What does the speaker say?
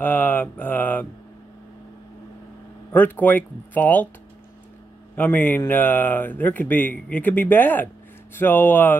Earthquake fault. I mean, it could be bad. So.